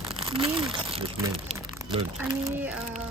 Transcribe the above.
Mint. Dis mint. Munt. อันนี้